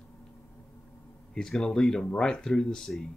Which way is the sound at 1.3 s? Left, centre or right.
Centre.